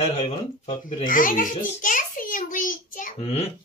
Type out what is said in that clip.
Her hayvanın farklı bir renge boyayacağız. Gel seni boyayacağım. Hı.